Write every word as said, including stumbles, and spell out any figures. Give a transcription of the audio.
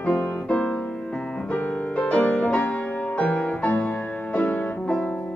(no speech)